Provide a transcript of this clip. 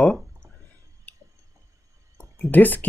This